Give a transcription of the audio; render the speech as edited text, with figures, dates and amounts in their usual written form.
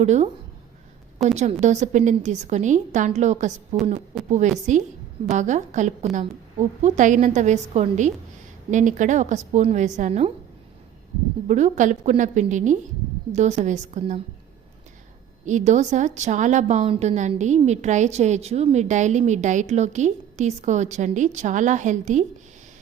ఇప్పుడు కొంచెం దోశ పిండిని తీసుకొని దాంట్లో ఒక స్పూను ఉప్పు వేసి బాగా కలుపుకుందాం. ఉప్పు తగినంత వేసుకోండి. నేను ఇక్కడ ఒక స్పూన్ వేసాను. ఇప్పుడు కలుపుకున్న పిండిని దోశ వేసుకుందాం. ఈ దోశ చాలా బాగుంటుందండి. మీరు ట్రై చేయొచ్చు. మీ డైలీ మీ డైట్లోకి తీసుకోవచ్చండి. చాలా హెల్తీ.